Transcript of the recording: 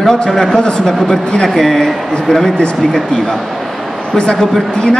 Però c'è una cosa sulla copertina che è veramente esplicativa. Questa copertina